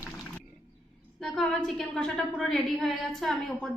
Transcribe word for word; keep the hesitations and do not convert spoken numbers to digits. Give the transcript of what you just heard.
দেখো আমার চিকেন কষাটা পুরো রেডি হয়ে গেছে। আমি উপর